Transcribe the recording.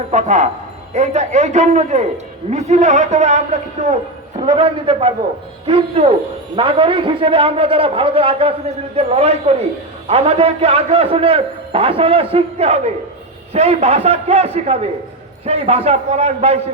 কথা। এইটা এই জন্য যে মিছিলে হয়তো আমরা কিছু স্লোগান দিতে পারবো, কিন্তু নাগরিক হিসেবে আমরা যারা ভারতের আগ্রাসনের বিরুদ্ধে লড়াই করি, আমাদেরকে আগ্রাসনের ভাষাটা শিখতে হবে। সেই ভাষা কে শিখাবে? সেই ভাষা পরাগ ভাই।